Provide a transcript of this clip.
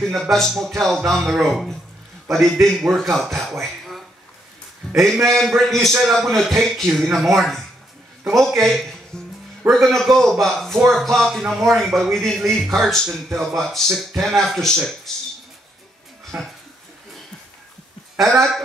In the best motel down the road. But it didn't work out that way. Amen. Brittany said, I'm going to take you in the morning. Okay. We're going to go about 4 o'clock in the morning, but we didn't leave Cardston until about 10 after 6. And I